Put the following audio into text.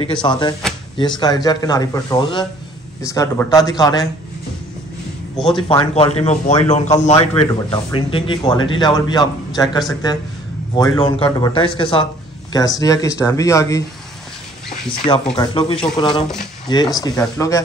के साथ है। ये इसका एजेट किनारी पर ट्राउजर, इसका दुपट्टा दिखा रहे हैं, बहुत ही फाइन क्वालिटी में वॉयल लोन का लाइट वेट दुपट्टा। प्रिंटिंग की क्वालिटी लेवल भी आप चेक कर सकते हैं। वॉयल लोन का दुपट्टा इसके साथ, कैसरिया की स्टैम्प भी आ गई। इसकी आपको कैटलॉग भी शो करा रहा हूँ, ये इसकी कैटलॉग है।